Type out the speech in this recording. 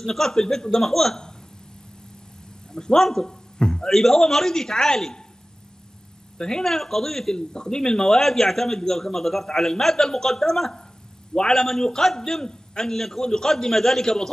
نقاب في البيت قدام أخوها؟ مش منطق. يبقى هو مريض يتعالج. فهنا قضية تقديم المواد يعتمد كما ذكرت على المادة المقدمة وعلى من يقدم أن يقدم ذلك.